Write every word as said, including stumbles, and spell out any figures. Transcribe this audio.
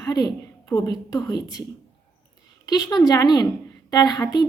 প্রবৃত্ত হয়েছি। কৃষ্ণ জানেন তার হাতেই।